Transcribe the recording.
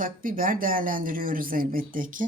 Biber değerlendiriyoruz elbette ki.